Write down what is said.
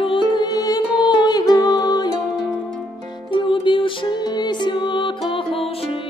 Мой гаю, любіўшыся, кахаўшыся.